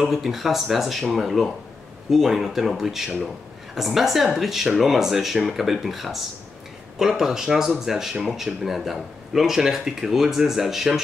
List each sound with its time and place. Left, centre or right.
0.0 s a man's voice: centre